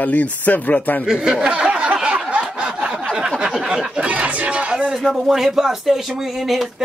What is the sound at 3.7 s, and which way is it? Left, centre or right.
Speech, right.